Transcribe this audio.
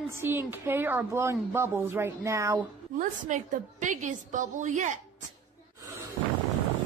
C and K are blowing bubbles right now. Let's make the biggest bubble yet.